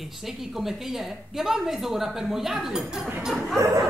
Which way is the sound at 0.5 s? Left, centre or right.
Centre.